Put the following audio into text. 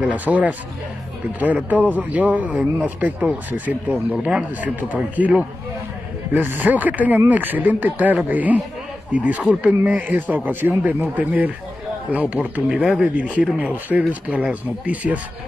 De las horas, dentro de todos, yo en un aspecto se siento normal, se siento tranquilo. Les deseo que tengan una excelente tarde, ¿eh? Y discúlpenme esta ocasión de no tener la oportunidad de dirigirme a ustedes para las noticias.